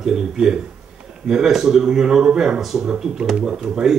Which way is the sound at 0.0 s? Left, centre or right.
Centre.